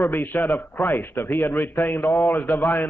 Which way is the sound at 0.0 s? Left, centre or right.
Left.